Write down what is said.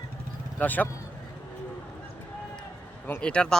দর্শক, এবং এটার দাম।